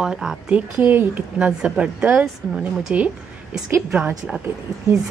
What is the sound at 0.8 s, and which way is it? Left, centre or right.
Speech, right.